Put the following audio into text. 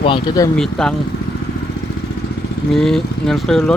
หวังจะได้มีตังค์ มีเงินซื้อรถ